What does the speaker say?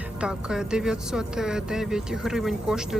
Так, 909 гривень коштує.